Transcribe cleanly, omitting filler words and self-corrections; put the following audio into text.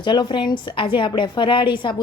ચલો ફ્રેન્ડ્સ, આજે આપણે ફરાળી સાબુ.